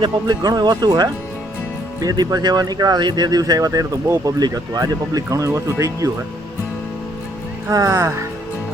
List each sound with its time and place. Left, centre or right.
0.3 s speech: right
7.7 s speech: right